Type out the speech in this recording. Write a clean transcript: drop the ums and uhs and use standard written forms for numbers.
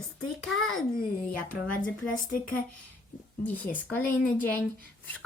Plastyka, ja prowadzę plastykę. Dziś jest kolejny dzień w szkole.